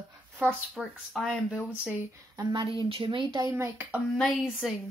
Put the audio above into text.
Frost Bricks, I Am Buildsy, and Maddie and Jimmy. They make amazing